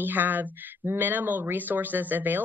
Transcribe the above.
Have minimal resources available.